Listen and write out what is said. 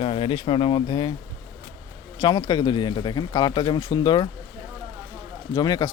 Radish মেরুনের মধ্যে চমৎকার কিন্তু ডিজাইনটা দেখেন, কালারটা যেমন সুন্দর, জমিনের কাজ।